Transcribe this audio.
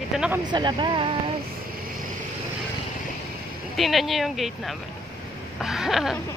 Dito na kami sa labas. Tingnan niyo yung gate namin.